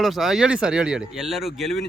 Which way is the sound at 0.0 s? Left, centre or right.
Centre.